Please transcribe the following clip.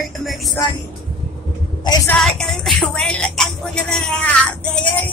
I'm very sorry.